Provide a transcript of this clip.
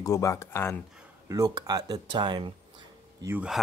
Go back and look at the time you